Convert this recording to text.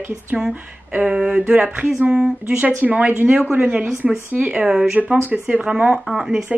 Question de la prison, du châtiment et du néocolonialisme aussi. Je pense que c'est vraiment un essai.